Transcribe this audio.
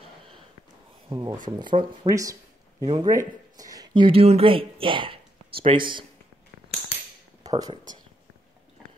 One more from the front. Reese, you're doing great. You're doing great. Yeah. Space. Perfect.